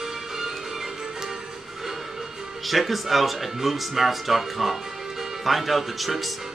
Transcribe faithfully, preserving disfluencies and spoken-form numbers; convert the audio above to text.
Check us out at move smarts dot com. Find out the tricks,